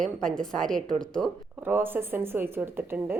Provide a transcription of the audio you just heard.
പഞ്ചസാര ഇട്ട് കൊടുത്തു. റോസ് എസൻസ് ഒഴിച്ച് കൊടുത്തിട്ടുണ്ട്.